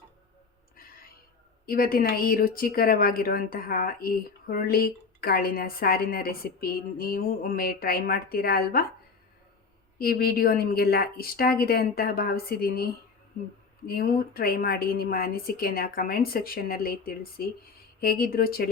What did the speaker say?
ಇವತ್ತಿನ ಈ ರುಚಿಕರವಾಗಿರುವಂತಹ ಈ ಹುರುಳಿ ಕಾಳಿನ ಸಾರಿನ ರೆಸಿಪಿ ನೀವು ಒಮ್ಮೆ ಟ್ರೈ ಮಾಡ್ತೀರಾ ಅಲ್ವಾ? ಈ ವಿಡಿಯೋ ನಿಮಗೆಲ್ಲ ಇಷ್ಟ ಆಗಿದೆ ಅಂತ ಭಾವಿಸಿದ್ದೀನಿ. ನೀವು ಟ್ರೈ ಮಾಡಿ ನಿಮ್ಮ ಅನಿಸಿಕೆನ ಕಮೆಂಟ್ ಸೆಕ್ಷನ್ನಲ್ಲಿ ತಿಳಿಸಿ. ಹೇಗಿದ್ದರೂ ಚಳಿ.